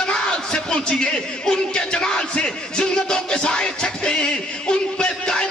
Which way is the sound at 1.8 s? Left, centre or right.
Left.